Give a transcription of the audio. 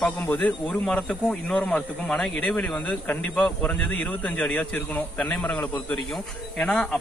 பார்க்கும்போது ஒரு மரத்துக்கும் இன்னொரு மரத்துக்குமான இடைவெளி வந்து கண்டிப்பா குறைஞ்சது 25 அடியாச்சும் இருக்கணும் தென்னை மரங்களை பொறுத்த வரைக்கும். ஏன்னா